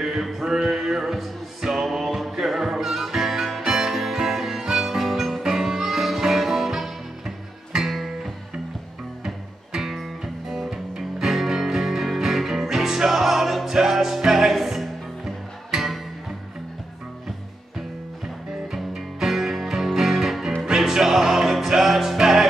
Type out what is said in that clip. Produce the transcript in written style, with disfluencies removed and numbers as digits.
Prayers, some girls. Reach out and touch faith. Reach out and touch faith.